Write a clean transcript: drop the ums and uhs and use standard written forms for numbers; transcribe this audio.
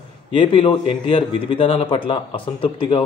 ఏపీలో ఎన్టీఆర్ విధి విధానాల పట్ల అసంతృప్తిగా.